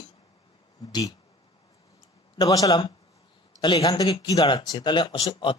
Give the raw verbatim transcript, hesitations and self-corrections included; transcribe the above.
D. এটা বসালাম। তাহলে এখান থেকে কি দাঁড়াচ্ছে? তাহলে।